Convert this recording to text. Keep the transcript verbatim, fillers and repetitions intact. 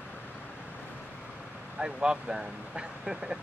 I love them.